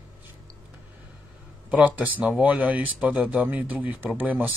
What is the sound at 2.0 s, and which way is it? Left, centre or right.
Speech, right.